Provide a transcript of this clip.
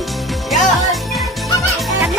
Yeah.